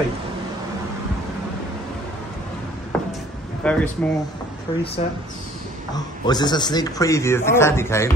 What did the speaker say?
Various more presets. Was this a sneak preview of the candy cane?